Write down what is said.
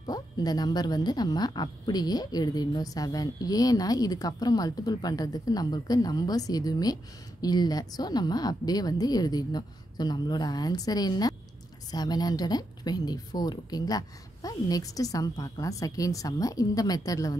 இப்போ இந்த நம்பர் வந்து நம்ம அப்படியே எழுதிடணும் 7. ஏன்னா இதுக்கப்புறம் மல்டிபிள் பண்ணுறதுக்கு நம்மளுக்கு நம்பர்ஸ் எதுவுமே இல்லை. ஸோ நம்ம அப்படியே வந்து எழுதிடணும். ஸோ நம்மளோட ஆன்சர் என்ன? 724. ஓகேங்களா? இப்போ நெக்ஸ்ட்டு சம் பார்க்கலாம். செகண்ட் சம்மு இந்த மெத்தடில் வந்து.